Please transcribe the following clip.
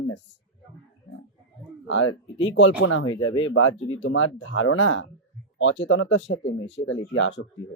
আর এটাই কল্পনা হয়ে যাবে, বা যদি তোমার ধারণা অচেতনতার সাথে মেশে তাহলে এটি আসক্তি হয়ে।